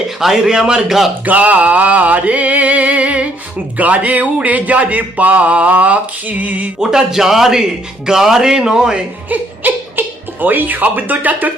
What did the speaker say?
আয় রে আমার গা গা রে, গারে উড়ে যা রে পাখি। ওটা যা রে, গা রে নয়। ওই শব্দটা তো।